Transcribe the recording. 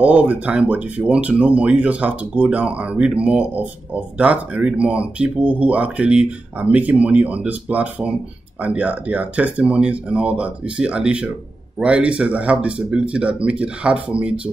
All of the time, but if you want to know more, you just have to go down and read more of that and read more on people who actually are making money on this platform and their testimonies and all that. You see, Alicia Riley says, I have disability that make it hard for me to